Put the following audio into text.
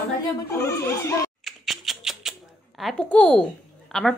আয় পুকু আমার।